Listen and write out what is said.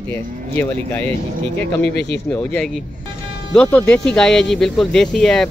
ये वाली गाय है जी, ठीक है, कमी बेशी इसमें हो जाएगी। दोस्तों देसी गाय है जी, बिल्कुल देसी है।